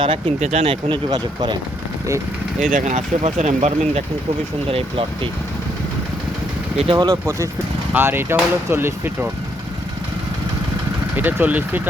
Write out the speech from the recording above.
যারা কিনতে চান এখনই যোগাযোগ করেন। এই দেখেন আশেপাশের এনভায়রনমেন্ট দেখেন, খুবই সুন্দর এই প্লটটি। এটা হলো 25 ফিট আর এটা হলো 40 ফিট রোড। এটা 40 ফিট।